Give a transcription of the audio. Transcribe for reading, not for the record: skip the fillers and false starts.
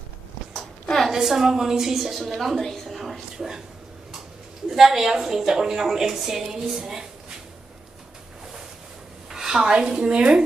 Nej, det är samma våningsvisare som den andra hissen har, tror jag. Det där är i alla fall inte original M-serievisare. Hi, look in the mirror.